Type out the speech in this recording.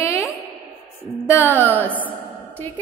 10। ठीक।